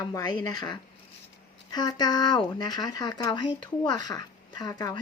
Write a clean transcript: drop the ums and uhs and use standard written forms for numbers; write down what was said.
ำไว้นะคะ ทากาวนะคะ ทากาวให้ทั่วค่ะ ทากาว